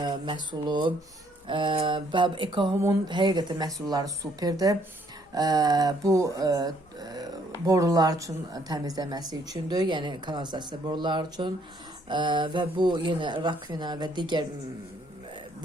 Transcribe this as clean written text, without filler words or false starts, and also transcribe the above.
Məhsulu və Ecohome-un həqiqətən məhsulları superdir. Bu borular üçün təmizləməsi üçündür, yəni kanalizasiya boruları üçün və bu yenə rakvina və digər.